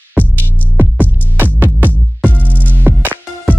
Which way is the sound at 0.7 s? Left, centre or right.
Right.